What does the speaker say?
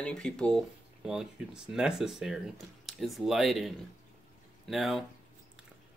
Many people, well, it's necessary, is lighting. Now,